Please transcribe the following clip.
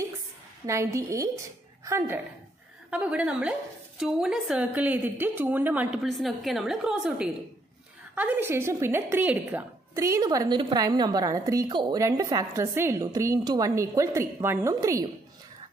6, 98, 100. അപ്പോൾ ഇവിടെ നമ്മൾ 2നെ സർക്കിൾ ചെയ്തിട്ട് 2ന്റെ മൾട്ടിപ്പിൾസിനൊക്കെ നമ്മൾ ക്രോസ് ഔട്ട് ചെയ്തു. അതിനുശേഷം പിന്നെ 3 എടുക്കുക. 3 എന്ന് പറയുന്നൊരു പ്രൈം നമ്പറാണ്. 3ക്ക് രണ്ട് ഫാക്ടേഴ്സേ ഉള്ളൂ. 3 into 1 equal 3, 1ഉം 3ഉം.